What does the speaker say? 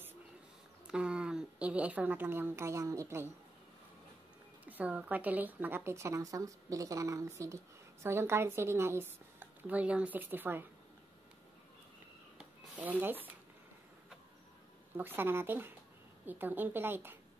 AVI format lang yung kayang i-play. So, quarterly, mag-update siya ng songs. Bili ka na ng CD. So, yung current CD niya is volume 64. So, ayan guys. Buksan na natin itong MP Lite.